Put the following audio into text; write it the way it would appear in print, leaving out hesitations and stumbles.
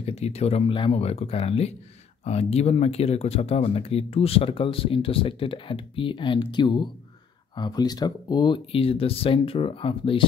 अलिकति थ्योरम लामो भएको कारणले गिभनमा के रहेको छ त भन्दाखेरि two circles intersected at P and Q, full stop. O is the center of the